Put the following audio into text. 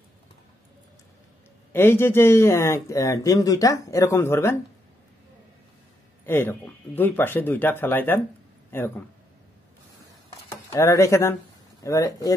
এই যে ডিম দুইটা এরকম ধরবেন, এইরকম দুই পাশে দুইটা ফেলাই দেন এরকম, এরা রেখে দেন। এবারে এর